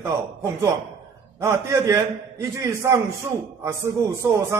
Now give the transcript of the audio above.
道碰撞。那第二点，依据上述事故受伤。